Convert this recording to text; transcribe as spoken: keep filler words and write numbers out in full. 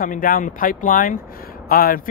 Coming down the pipeline. Uh,